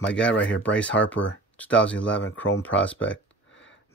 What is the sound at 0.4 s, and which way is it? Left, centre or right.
Speech, left.